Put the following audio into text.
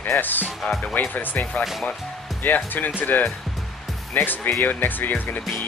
S. I've been waiting for this thing for like a month. Yeah, tune into the next video. The next video is going to be